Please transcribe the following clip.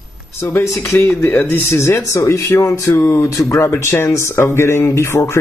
So basically, this is it. So if you want to grab a chance of getting Before